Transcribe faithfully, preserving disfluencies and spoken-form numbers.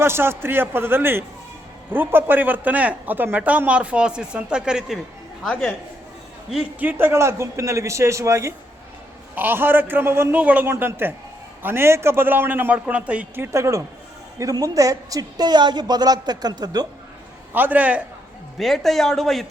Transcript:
ಜೀವಶಾಸ್ತ್ರೀಯ ಪದದಲ್ಲಿ ರೂಪ ಪರಿವರ್ತನೆ ಅಥವಾ ಮೆಟಾಮಾರ್ಫಾಸಿಸ್ ಅಂತ ಕರಿತೀವಿ. ಹಾಗೆ ಈ ಕೀಟಗಳ ಗುಂಪಿನಲ್ಲಿ ವಿಶೇಷವಾಗಿ ಆಹಾರ ಕ್ರಮವನ್ನು ಒಳಗೊಂಡಂತೆ ಅನೇಕ ಬದಲಾವಣೆಯನ್ನು ಮಾಡ್ಕೊಂಡಂಥ ಈ ಕೀಟಗಳು ಇದು ಮುಂದೆ ಚಿಟ್ಟೆಯಾಗಿ ಬದಲಾಗ್ತಕ್ಕಂಥದ್ದು. ಆದರೆ ಬೇಟೆಯಾಡುವ.